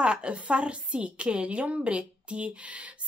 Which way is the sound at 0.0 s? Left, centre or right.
Centre.